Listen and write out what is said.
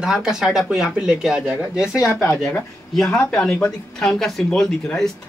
आधार का साइड आपको यहाँ पे लेके आ जाएगा। जैसे यहाँ पे आ जाएगा, यहाँ पे आने के बाद एक थंब का सिंबल दिख रहा है, इस।